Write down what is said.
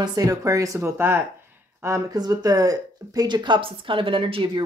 To say to Aquarius about that, because with the Page of Cups, it's kind of an energy of you're